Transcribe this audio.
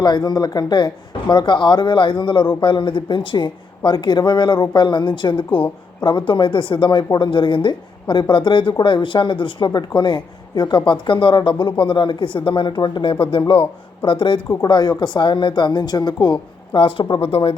500 కంటే మరొక 6,500 రూపాయలు అనేది పెంచి వారికి 20,000 రూపాయలను అందించేందుకు ప్రభుత్వం అయితే సిద్ధమైపోవడం జరిగింది. మరి ప్రతి రైతు కూడా ఈ విషయాన్ని దృష్టిలో పెట్టుకొని ఈ యొక్క పథకం ద్వారా డబ్బులు పొందడానికి సిద్ధమైనటువంటి నేపథ్యంలో ప్రతి రైతుకు కూడా ఈ యొక్క సాయాన్ని అయితే అందించేందుకు రాష్ట్ర ప్రభుత్వం అయితే.